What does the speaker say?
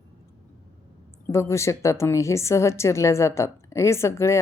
बघू शकता तुम्ही, हे सहज चिरल्या जातात. हे सगळे.